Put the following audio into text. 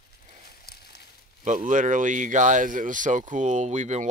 But literally, you guys, it was so cool. We've been